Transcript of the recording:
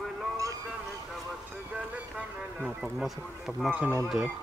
No, Padma se no de.